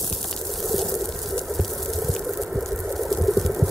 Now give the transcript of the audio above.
(no speech)